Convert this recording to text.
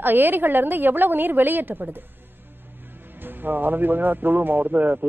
ஏரிகள்ல இருந்து எவ்வளவு நீர் வெளியேற்றப்படுது? ஆனந்தி, பார்த்தீங்கன்னா திருவள்ளூர் மாவட்டத்தில்.